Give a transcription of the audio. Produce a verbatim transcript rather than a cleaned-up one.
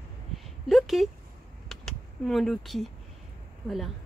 Lucky, mon Lucky. Voilà.